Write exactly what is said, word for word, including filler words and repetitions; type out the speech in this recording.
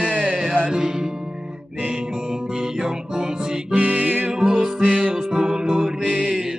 Ali. Nenhum peão conseguiu os seus pulos.